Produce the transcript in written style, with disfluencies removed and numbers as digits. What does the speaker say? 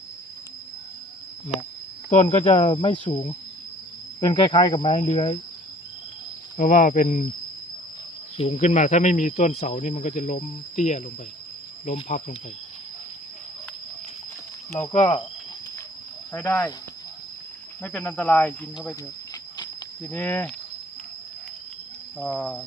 เนี่ยต้นก็จะไม่สูง เป็นคล้ายๆกับไม้เลื้อย เพราะว่าเป็นสูงขึ้นมาถ้าไม่มีต้นเสานี่มันก็จะล้มเตี้ยลงไป ล้มพับลงไป เราก็ใช้ได้ ไม่เป็นอันตรายกินเข้าไปเถอะ ทีนี้